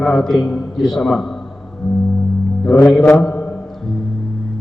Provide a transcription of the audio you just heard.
Ating Diyos Ama. Na walang iba.